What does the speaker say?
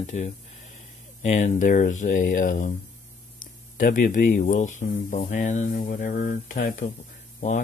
Into. And there's a WB Wilson Bohannan or whatever type of lock.